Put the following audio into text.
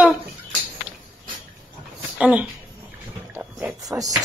ଏନେ ବ୍ରେକଫାଷ୍ଟ।